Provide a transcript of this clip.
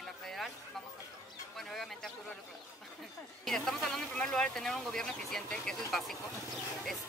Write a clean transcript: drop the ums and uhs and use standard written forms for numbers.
En la federal vamos con todo. Bueno, obviamente Arturo del otro lado. Mira, estamos hablando en primer lugar de tener un gobierno eficiente, que eso es básico. Es